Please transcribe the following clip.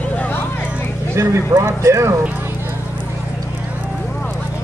He's going to be brought down.